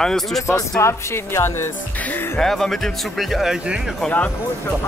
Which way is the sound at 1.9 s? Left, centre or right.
Left.